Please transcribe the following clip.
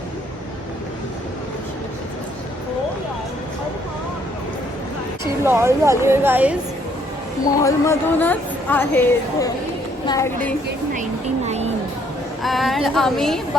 Lol झाली आहे guys. मॉलमधूनच आहे इथे मॅगडी. 99. अँड आम्ही.